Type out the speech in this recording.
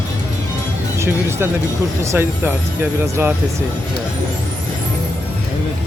Şu virüsten de bir kurtulsaydık da artık ya, biraz rahat etseydik ya. Evet.